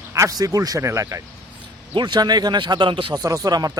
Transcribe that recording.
আসছি গুলশান এলাকায়। গুলশানে এখানে সাধারণত সচরাচর আমার।